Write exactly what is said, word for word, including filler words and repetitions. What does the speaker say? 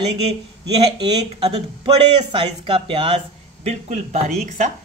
डालेंगे। यह है एक अदद बड़े साइज का प्याज, बिल्कुल बारीक सा।